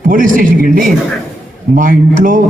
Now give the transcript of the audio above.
police స్టేషన్కి వెళ్ళి మా ఇంట్లో